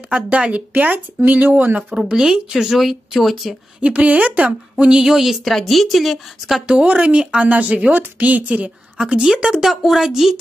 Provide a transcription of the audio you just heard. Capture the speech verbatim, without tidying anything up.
Отдали пять миллионов рублей чужой тете. И при этом у нее есть родители, с которыми она живет в Питере. А где тогда у родителей?